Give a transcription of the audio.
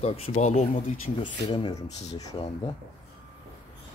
Aküsü bağlı olmadığı için gösteremiyorum size şu anda.